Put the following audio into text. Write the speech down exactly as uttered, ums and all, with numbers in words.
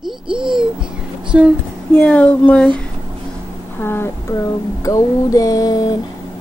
So yeah, my hat, bro, golden.